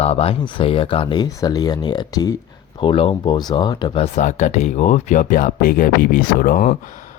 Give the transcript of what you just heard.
ပိုင်း10ရက်ကနေ14ရက်နေ့အထိဖိုးလုံးပိုစောတပတ်စာကတ်တွေကိုပြောပြပေးခဲ့ပြီးပြီဆိုတော့။